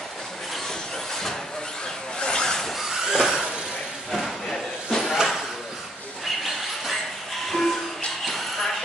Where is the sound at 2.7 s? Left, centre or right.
Centre.